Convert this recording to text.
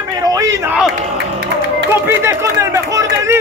Heroína. Compites con el mejor de